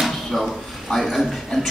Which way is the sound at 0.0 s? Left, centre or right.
Centre.